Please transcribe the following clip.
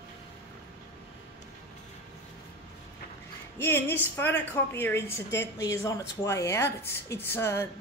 Yeah, and this photocopier, incidentally, is on its way out. It's